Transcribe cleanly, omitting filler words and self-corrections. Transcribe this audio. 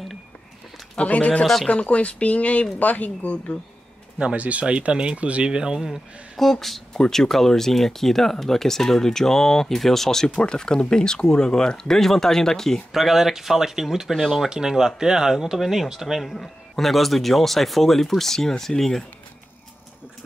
Além de que você tá ficando com espinha e barrigudo. Não, mas isso aí também, inclusive, é um... Cooks. Curtir o calorzinho aqui do aquecedor do John e ver o sol se pôr. Tá ficando bem escuro agora. Grande vantagem daqui. Pra galera que fala que tem muito pernilongo aqui na Inglaterra, eu não tô vendo nenhum, você tá vendo? O negócio do John sai fogo ali por cima, se liga.